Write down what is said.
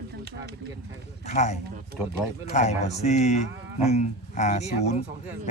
ถ่าย จดไว้ ถ่ายบ่4150